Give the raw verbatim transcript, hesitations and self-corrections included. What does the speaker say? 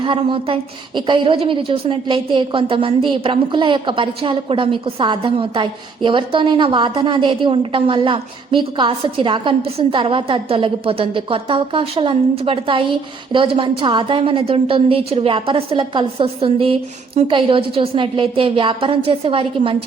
పరిహారం అవుతాయి. ఇక ఈరోజు మీరు చూసినట్లయితే కొంతమంది ప్రముఖుల యొక్క పరిచయాలు కూడా మీకు సాధ్యమవుతాయి. ఎవరితోనైనా వాదన అనేది ఉండటం వల్ల మీకు కాస్త చిరాకు అనిపిస్తుంది, తర్వాత అది తొలగిపోతుంది. కొత్త అవకాశాలు అందించబడతాయి. ఈరోజు మంచి ఆదాయం అనేది ఉంటుంది. చిరు వ్యాపారస్తులకు కలిసి వస్తుంది. ఇంకా ఈరోజు చూసినట్లయితే వ్యాపారం చేసే వారికి మంచి.